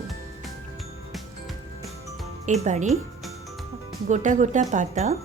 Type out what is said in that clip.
এবারে গোটা গোটা পাতা।